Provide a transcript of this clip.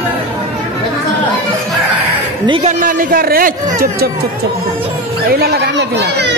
नहीं करना, नहीं कर रे। चुप, चुप, चुप, चुप, चुप। एला लगा लेती ना।